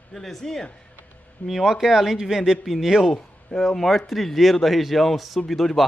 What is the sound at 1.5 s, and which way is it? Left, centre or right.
A man's voice, centre.